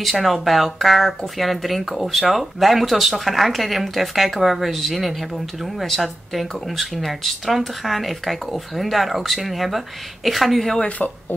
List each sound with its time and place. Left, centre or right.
0.0 s speech: centre